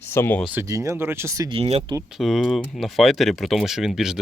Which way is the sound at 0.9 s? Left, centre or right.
Right.